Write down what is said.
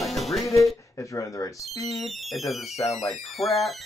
I can read it, it's running the right speed, it doesn't sound like crap.